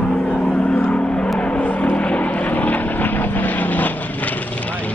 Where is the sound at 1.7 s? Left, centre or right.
Left.